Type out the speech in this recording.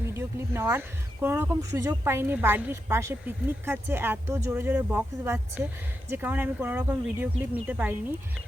Video clip নেওয়ার কোনো রকম সুযোগ পাইনি। বাড়ির পাশে পিকনিক খাচ্ছে, এত জোরে জোরে বক্স বাজছে, যে কারণে আমি কোনো রকম ভিডিও ক্লিপ নিতে পারিনি।